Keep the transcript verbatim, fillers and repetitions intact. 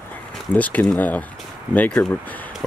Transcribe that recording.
This can uh, make or,